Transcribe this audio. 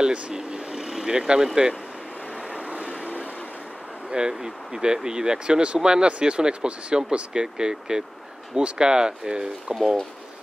Y directamente y de acciones humanas, y es una exposición pues que busca como